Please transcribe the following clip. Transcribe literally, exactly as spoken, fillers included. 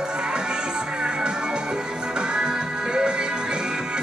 Happy sound. Baby, please.